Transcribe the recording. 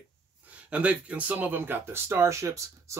And some of them got their starships.